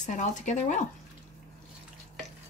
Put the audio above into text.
That all together well.